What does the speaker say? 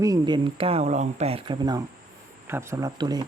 วิ่งเด่น 9 รอง 8 ครับพี่น้อง ครับสำหรับตัวเลข